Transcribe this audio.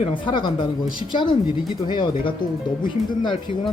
이랑 살아간다는 건 쉽지 않은 일이기도 해요. 내가 또 너무 힘든 날, 피곤한